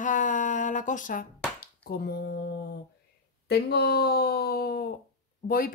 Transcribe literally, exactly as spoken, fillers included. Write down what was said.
A la cosa, como tengo... Voy